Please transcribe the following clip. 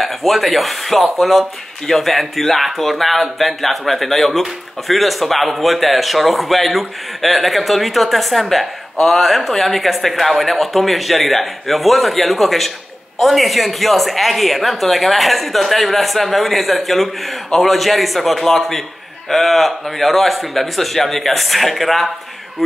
Volt egy a plafonon, így a ventilátornál, ventilátor mellett egy nagyobb luk, a fürdőszobában volt egy sarokba egy luk. Nekem tudod, mi jutott eszembe? Nem tudom, hogy emlékeztek rá, vagy nem, a Tom és Jerryre. Voltak ilyen lukak, és onnét jön ki az egér, nem tudom, nekem ez jutott egyből eszembe, úgy nézett ki a luk, ahol a Jerry szokott lakni. Na mindegy, a rajzfilmben biztos, hogy emlékeztek rá.